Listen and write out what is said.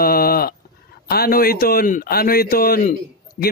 Ano iton.